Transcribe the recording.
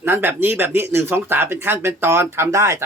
นั้นแบบนี้แบบนี้1 2 3เป็นขั้นเป็นตอนทำได้